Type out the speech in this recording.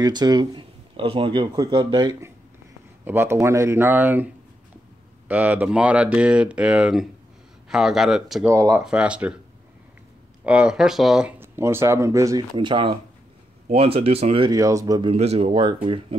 YouTube. I just want to give a quick update about the 189, the mod I did, and how I got it to go a lot faster. First of all, I want to say I've been busy. Been trying to, wanting to do some videos, but been busy with work. We're in